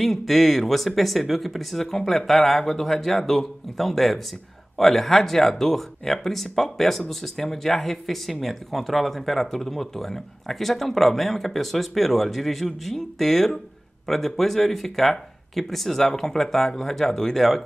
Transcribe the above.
Inteiro, você percebeu que precisa completar a água do radiador, então deve-se. Olha, radiador é a principal peça do sistema de arrefecimento que controla a temperatura do motor, né? Aqui já tem um problema que a pessoa esperou, ela dirigiu o dia inteiro para depois verificar que precisava completar a água do radiador. O ideal é que